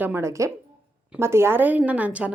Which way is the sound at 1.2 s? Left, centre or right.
Right.